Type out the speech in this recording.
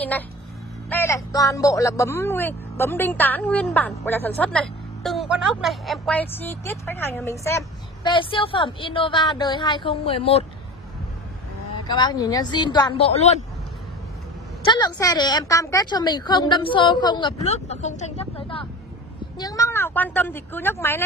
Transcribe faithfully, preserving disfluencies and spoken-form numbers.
Này, đây này, toàn bộ là bấm nguyên, bấm đinh tán nguyên bản của nhà sản xuất này. Từng con ốc này em quay chi tiết khách hàng nhà mình xem. Về siêu phẩm Innova đời hai không một một. Các bác nhìn nhá, zin toàn bộ luôn. Chất lượng xe thì em cam kết cho mình không đâm xô, không ngập nước và không tranh chấp giấy tờ. Những bác nào quan tâm thì cứ nhấc máy lên.